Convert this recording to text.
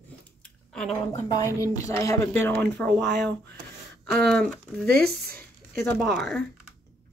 I know I'm combining because I haven't been on for a while. This is a bar.